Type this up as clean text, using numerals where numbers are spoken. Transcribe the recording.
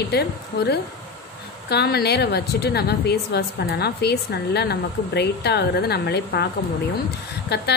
ஒரு 1/4 மணி நேரம் வச்சுட்டு நம்ம ஃபேஸ் வாஷ் பண்ணலாம். ஃபேஸ் நல்லா நமக்கு பிரைட்டாக ஆகுறது நம்மளே பார்க்க முடியும்.